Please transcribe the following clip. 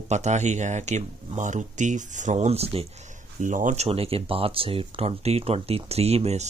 पता ही है कि मारुति फ्रॉन्क्स ने लॉन्च होने के बाद से 2023 में।